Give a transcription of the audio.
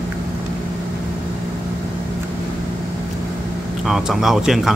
啊，长得好健康。